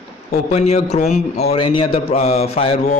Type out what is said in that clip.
Open your Chrome or any other firewall.